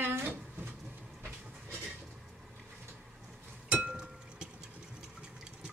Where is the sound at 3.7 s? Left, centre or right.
Centre.